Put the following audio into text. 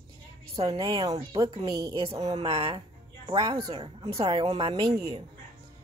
So now BookMe is on my browser. I'm sorry, on my menu.